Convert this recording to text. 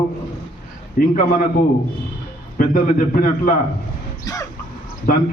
ఇంకా మనకు పెద్దలు చెప్పినట్ల దానికి.